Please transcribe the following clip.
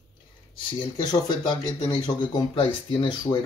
Si el queso feta que tenéis o que compráis tiene suero,